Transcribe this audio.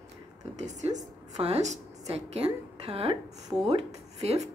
तो this is first, second, third, fourth, fifth.